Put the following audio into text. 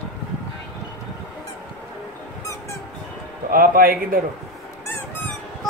तो आप आए किधर हो?